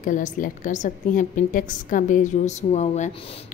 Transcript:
Colour select कर सकती हैं। पिंटेक्स का भी यूज़ हुआ हुआ है।